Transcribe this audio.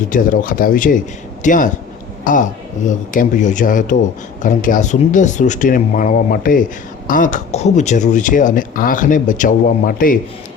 દુધિયા તળાવ ખાતે આવી છે, ત્યાં આ કેમ્પ યોજાયો હતો, કારણ કે આ સુંદર સૃષ્ટિને માણવા માટે આંખ ખૂબ જરૂરી છે અને આંખને બચાવવા માટે.